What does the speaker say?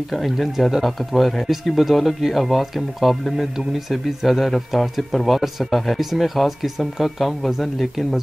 का इंजन ज़्यादा ताकतवर है, जिसकी बदौलत ये आवाज़ के मुकाबले में दुगनी से भी ज़्यादा रफ्तार से परवाज़ कर सकता है। इसमें ख़ास किस्म का कम वज़न लेकिन।